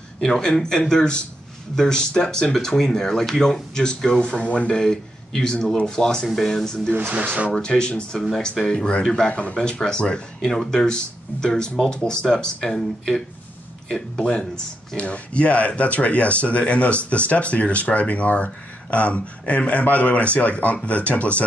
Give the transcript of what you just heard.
You know, and there's steps in between there. Like you don't just go from one day using the little flossing bands and doing some external rotations to the next day you're back on the bench press. Right. You know, there's multiple steps and it blends, you know. Yeah, that's right. Yeah. So the steps that you're describing are, and by the way, when I say like on the template says